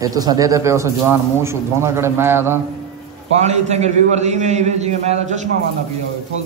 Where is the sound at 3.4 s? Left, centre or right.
Right.